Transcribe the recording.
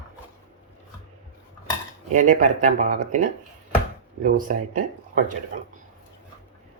ഇല പരത്താൻ പാകത്തിന് ലൂസായിട്ട് കുഴച്ചെടുക്കണം.